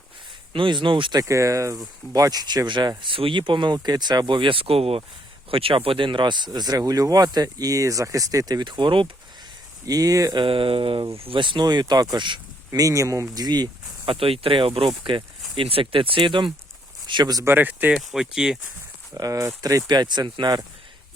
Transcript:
Ну і знову ж таки, бачучи вже свої помилки, це обов'язково хоча б один раз зрегулювати і захистити від хвороб. І весною також мінімум дві, а то й три обробки інсектицидом, щоб зберегти оті 3-5 центнер.